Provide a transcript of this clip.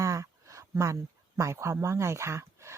มันหมายความว่าไงคะ